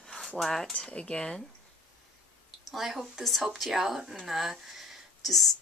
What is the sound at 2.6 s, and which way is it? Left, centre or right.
Speech, centre.